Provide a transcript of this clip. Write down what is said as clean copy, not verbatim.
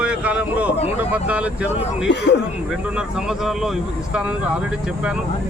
కాలంలో 114 చెరువులకు నీళ్లు ఇవ్వడం 2.5 సంవత్సరాల్లో ఇస్తానని ఆల్రెడీ చెప్పాను.